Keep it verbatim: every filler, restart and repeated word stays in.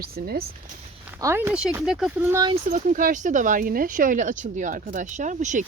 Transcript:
Aynı şekilde kapının aynısı bakın karşıda da var yine. Şöyle açılıyor arkadaşlar. Bu şekilde.